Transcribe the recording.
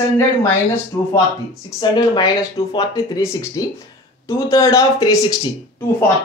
600 minus 240, 600 minus 240, 360, 2/3 of 360, 240.